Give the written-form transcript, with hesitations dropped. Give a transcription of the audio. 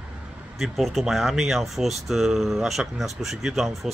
Din portul Miami am fost, așa cum ne-a spus și ghidul, am fost.